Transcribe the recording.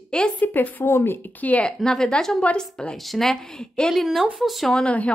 Esse perfume, que é, na verdade, é um body splash, né? Ele não funciona realmente.